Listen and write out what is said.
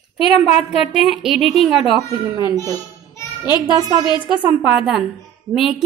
फिर हम बात करते हैं editing a document, एक दस्तावेज का संपादन। मेकिंग।